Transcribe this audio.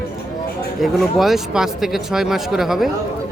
এগুলো বয়স 5 থেকে 6 মাস করে হবে।